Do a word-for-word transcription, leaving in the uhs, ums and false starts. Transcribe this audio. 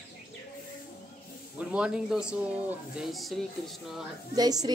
Good morning દોસ્તો, જય શ્રી કૃષ્ણ. જય શ્રી.